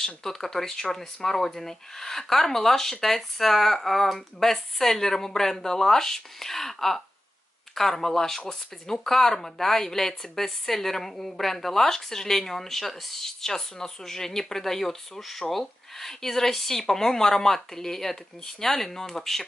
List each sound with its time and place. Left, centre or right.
0.0 s speech: centre